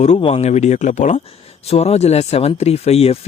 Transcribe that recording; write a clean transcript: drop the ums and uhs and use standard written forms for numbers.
வாங்க வீடியோக்குள்ளே போகலாம். ஸ்வராஜில் 735 FE.